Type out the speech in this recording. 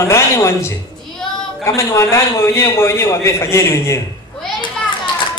Ndani wa nje? Kama ni wa ndani wa wenyewe kwa wenyewe, waambie fanyeni wenyewe.